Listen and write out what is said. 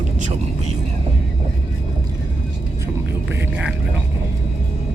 ชมวิว ชมวิวไปเฮ็ดงานพี่น้อง